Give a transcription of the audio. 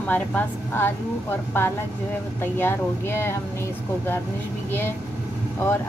हमारे पास आलू और पालक जो है वो तैयार हो गया है। हमने इसको गार्निश भी किया है और।